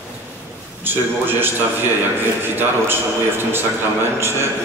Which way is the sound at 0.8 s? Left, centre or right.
Right.